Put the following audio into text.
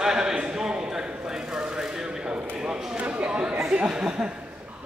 I have a normal deck of playing cards right here. We have corruption.